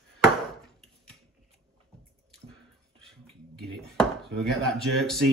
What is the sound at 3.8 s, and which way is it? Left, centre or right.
Speech, centre.